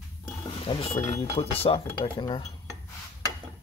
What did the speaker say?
I just figured you'd put the socket back in there.